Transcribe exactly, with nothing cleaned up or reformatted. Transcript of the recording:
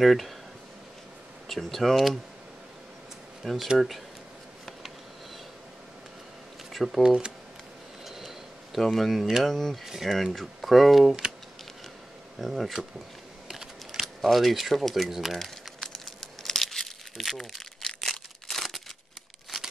Jim Thome, insert, triple, Delmon Young, Aaron Crow, and another triple. A lot of these triple things in there. Pretty cool.